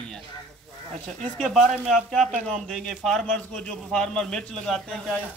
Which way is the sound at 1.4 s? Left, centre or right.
Centre.